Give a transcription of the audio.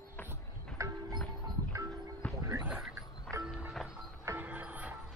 We'll be right back.